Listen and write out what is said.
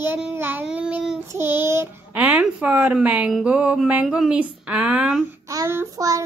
Lion, lion means sher. M for mango, mango means aam. M for